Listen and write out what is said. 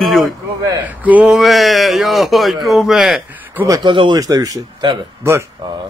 Joj. Kume! Kume, joj, kume. Kume, koga voliš najviše? Tebe. Baš. A.